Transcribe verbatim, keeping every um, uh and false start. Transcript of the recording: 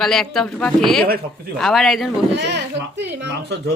সকালে এক তরফা খেয়ে আবার একজন বসেছে। মাংস ঝোল।